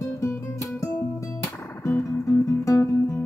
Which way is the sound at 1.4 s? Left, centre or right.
Left.